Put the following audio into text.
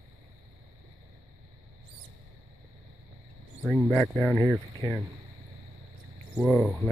Bring him back down here if you can. Whoa,